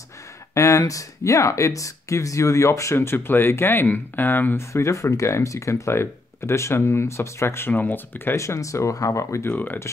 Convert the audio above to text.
And yeah, it gives you the option to play a game, three different games. You can play addition, subtraction, or multiplication. So how about we do addition?